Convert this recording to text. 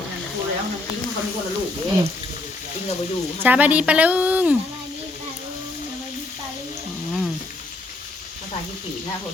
กูแล้วน้ำจิ้มเขามีคนละลูกเด้ กินกับบ่อยู่ สบายดีปะลุง สบายดีป่าลุง สบายดีป่าลุง มาถ่ายกินปีนะ